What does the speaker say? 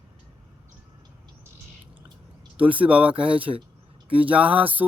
તુલસી બાબા કહે છે કે જહાં.